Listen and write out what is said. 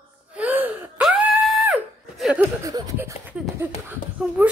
Ah!